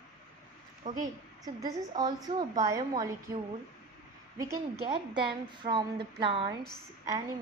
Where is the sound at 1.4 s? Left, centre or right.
Centre.